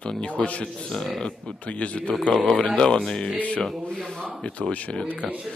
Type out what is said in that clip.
Он не хочет, то ездит только во Вриндаван и все. Это очень редко.